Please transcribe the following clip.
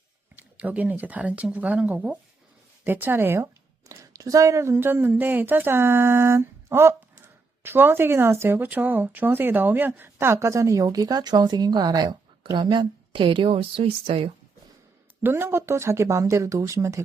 여기는 이제 다른 친구가 하는 거고 내 차례예요. 주사위를 던졌는데 짜잔! 주황색이 나왔어요. 그쵸? 주황색이 나오면 딱 아까 전에 여기가 주황색인 걸 알아요. 그러면 데려올 수 있어요. 놓는 것도 자기 마음대로 놓으시면 되고.